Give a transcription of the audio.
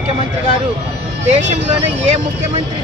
ముఖ్యమంత్రి గారు దేశంలోనే ఏ ముఖ్యమంత్రి